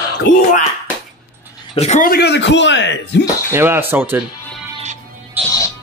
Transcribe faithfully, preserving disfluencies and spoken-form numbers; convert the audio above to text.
It's crazy because of quiz. Yeah, well, salted.